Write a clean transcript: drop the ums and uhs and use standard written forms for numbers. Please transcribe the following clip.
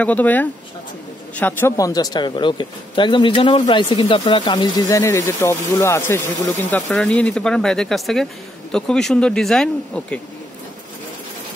কত ভাইয়া? 750 টাকা করে। ওকে, তো একদম রিজনেবল প্রাইসে কিন্তু আপনারা কামিজ ডিজাইনের এই যে টপগুলো আছে সেগুলো কিন্তু আপনারা নিয়ে নিতে পারেন ভাইদের কাছ থেকে। তো খুবই সুন্দর ডিজাইন। ওকে।